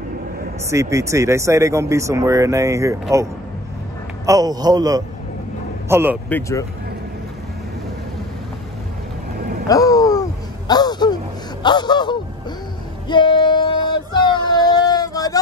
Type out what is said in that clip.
CPT. They say they gonna be somewhere and they ain't here. Oh, hold up. Hold up, big drip. Oh, oh, oh, yes, sir, my